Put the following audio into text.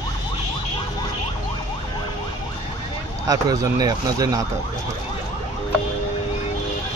আর প্রয়োজন নেই আপনাদের না।